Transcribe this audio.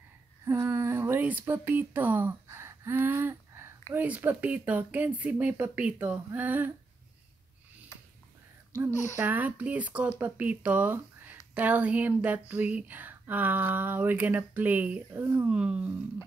Where is Papito? Huh? Where is Papito? Can't see my Papito, huh? Mamita, please call Papito. Tell him that we're gonna play.